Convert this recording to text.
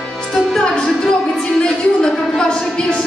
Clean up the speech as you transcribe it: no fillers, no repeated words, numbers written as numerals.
Что так же трогательно юно, как ваша бешеная.